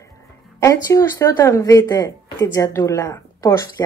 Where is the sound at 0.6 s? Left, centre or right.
Centre.